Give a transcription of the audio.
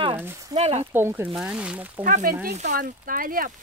นั่นแหละ มันโป่งขึ้นมานี่ มันโป่งขึ้นมา ถ้าเป็นกิ่งตอนตายเรียบ